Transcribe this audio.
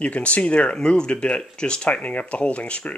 You can see there it moved a bit just tightening up the holding screw.